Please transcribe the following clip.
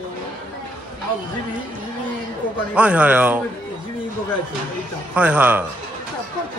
まず耳鼻咽喉科に、はいはいはい。耳鼻咽喉科やって行った。はいはい。やっぱり。